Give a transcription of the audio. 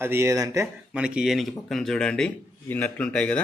అది ఏదంటే మనకి ఏనికి పక్కన చూడండి ఈ నట్లు ఉంటాయి కదా.